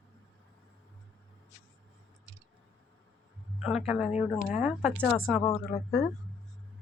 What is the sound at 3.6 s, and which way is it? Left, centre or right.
Speech, centre.